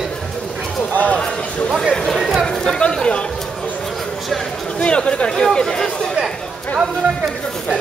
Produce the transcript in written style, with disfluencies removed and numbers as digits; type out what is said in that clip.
飛び込んでくるよ。低いの来るから気をつけて。